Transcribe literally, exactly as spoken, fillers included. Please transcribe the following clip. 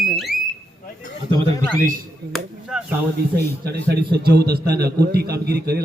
आता मात्र निखिलेश सावंत देसाई चढाईसाठी सज्ज होत असताना कोणती कामगिरी करेल?